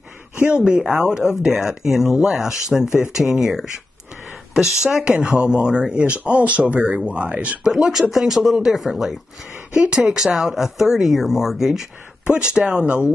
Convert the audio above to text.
He'll be out of debt in less than 15 years. The second homeowner is also very wise, but looks at things a little differently. He takes out a 30-year mortgage, puts down the